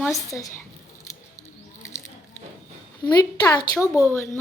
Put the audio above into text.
મસ્ત છે, મીઠા છો બહુ જ.